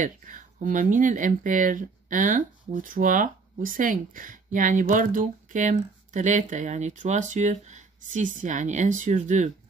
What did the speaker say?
هما مين ال impairs؟ 1 و 3 و 5، يعني برضو كام؟ 3، يعني 3 sur 6، يعني 1 sur 2.